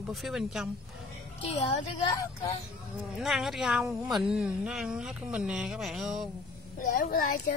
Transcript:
Phía bên trong. Chị vợ tôi gớt. Nó ăn hết rau của mình, nó ăn hết của mình nè các bạn ơi. Để lại.